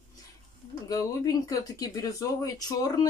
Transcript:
Голубенькие, такие бирюзовые, черные.